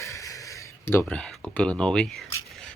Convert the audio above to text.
Добре, купили новий.